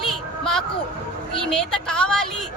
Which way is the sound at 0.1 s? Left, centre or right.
Centre.